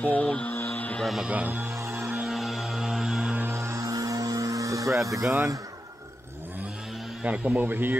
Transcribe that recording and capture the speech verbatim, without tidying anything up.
Fold and grab my gun. Let's grab the gun. Kind of come over here.